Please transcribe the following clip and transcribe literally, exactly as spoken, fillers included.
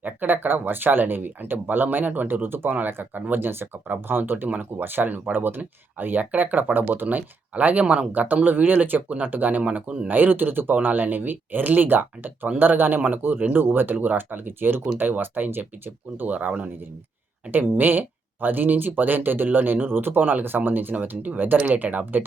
ఎక్కడెక్కడ వర్షాలు అనేవి అంటే బలమైనటువంటి ఋతుపవనాల యొక్క కన్వర్జెన్స్ యొక్క ప్రభావంతో మనకు వర్షాలు పడబోతున్నాయి. అవి ఎక్కడెక్కడ పడబోతున్నాయి, అలాగే మనం గతంలో వీడియోలో చెప్పుకున్నట్టుగానే మనకు నైరుతి ఋతుపవనాలు అనేవి ఎర్లీగా అంటే తొందరగానే మనకు రెండు ఉభయ తెలుగు రాష్ట్రాలకి చేరుకుంటాయి, వస్తాయని చెప్పి చెప్పుకుంటూ రావడం అనేది జరిగింది. అంటే మే పది నుంచి పదిహేను తేదీల్లో నేను ఋతుపవనాలకు సంబంధించినటువంటి weather related update.